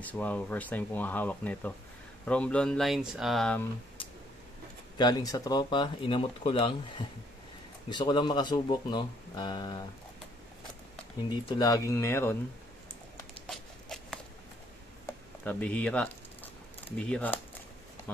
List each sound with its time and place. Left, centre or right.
0.0 s speech: centre
4.9 s speech: centre
11.2 s speech: centre
13.5 s a sound: centre
15.4 s speech: centre